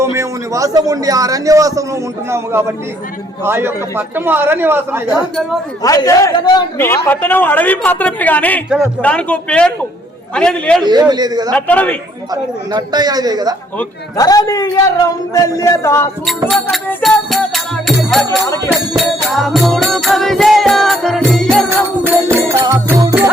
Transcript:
మేము నివాసం ఉండి అరణ్యవాసంలో ఉంటున్నాము కాబట్టి ఆ యొక్క పట్టణము అరణ్యవాసమే కదా. అయితే మీ పట్టణం అడవి మాత్రమే గాని దానికి పేరు అనేది లేదు. ఏమి లేదు కదా. నట్టడవి. నట్ట అడవే కదా. ఓకే. ధరణి ఎర్రం వెల్లి దాసుడు కవి. దాసుడు కవి జయ ధరణి ఎర్రం వెల్లి దాసుడు.